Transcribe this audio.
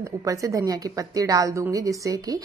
ऊपर से धनिया की पत्ती डाल दूंगी, जिससे कि।